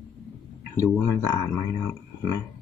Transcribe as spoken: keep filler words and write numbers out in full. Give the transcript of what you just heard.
ดูว่ามันสะอาดไหมนะครับ เห็นไหม